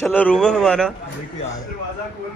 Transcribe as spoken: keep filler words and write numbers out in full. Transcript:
चलो रूम है हमारा।